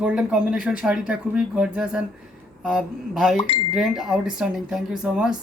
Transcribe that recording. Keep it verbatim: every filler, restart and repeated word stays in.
Golden combination শাড়িটা খুবই gorgeous and vibrant, outstanding. Thank you so much.